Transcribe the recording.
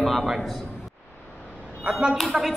Mga parts. At magkita-kits.